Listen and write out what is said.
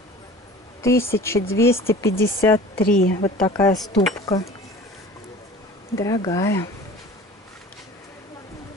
1253. Вот такая ступка. Дорогая.